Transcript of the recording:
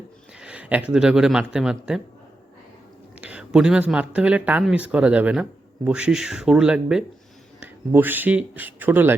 একটা দুটা করে মারতে মারতে। পুঁটি মাছ মারতে হলে টান মিস করা যাবে না, বড়শি সরু লাগবে, বড়শি ছোটো লাগবে।